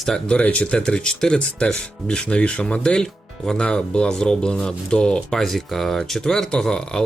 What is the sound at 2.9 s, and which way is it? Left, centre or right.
Speech, centre.